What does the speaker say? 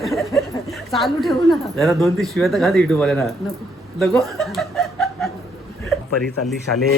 चालू ठेवू ना. जरा दोन तीन शिव्या तर घाल युट्यूब वाल्यांना. नको. नको. परी चालली शाले.